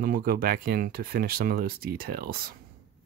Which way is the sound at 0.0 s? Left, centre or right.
Right.